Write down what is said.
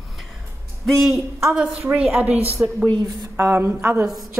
The other three abbeys that we've, others.